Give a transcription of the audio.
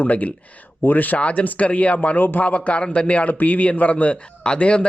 ഉണ്ടെങ്കിൽ ഒരു ഷാജൻ സ്കറിയ മനോഭാവക്കാരൻ തന്നെയാണ് PV Anwar എന്ന് അദ്ദേഹം.